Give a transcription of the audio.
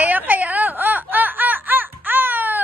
Okay, oh.